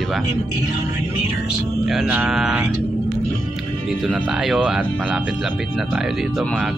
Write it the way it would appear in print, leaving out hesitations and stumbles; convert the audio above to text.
Di ba? In 800 meters. Yun na. Dito na tayo at malapit-lapit na tayo dito, mga.